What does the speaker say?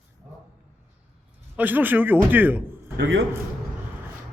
아, 신동 씨 여기 어디예요? 여기요?